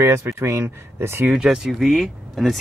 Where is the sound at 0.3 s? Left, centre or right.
Right.